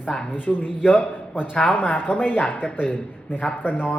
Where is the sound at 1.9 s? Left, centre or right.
Left.